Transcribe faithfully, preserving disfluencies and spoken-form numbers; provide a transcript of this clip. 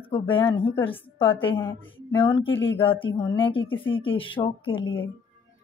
को बयां नहीं कर पाते हैं, मैं उनके लिए गाती हूँ, न कि किसी के शौक़ के लिए।